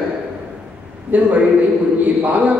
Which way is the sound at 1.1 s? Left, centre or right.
Right.